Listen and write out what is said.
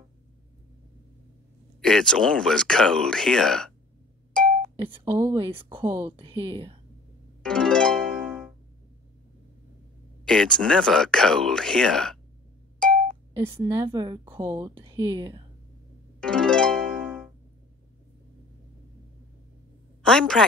It's always cold here. It's always cold here. It's never cold here. It's never cold here. I'm